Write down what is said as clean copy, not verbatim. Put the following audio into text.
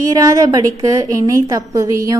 தீராதபடிக்கு என்னை தப்புவியும்.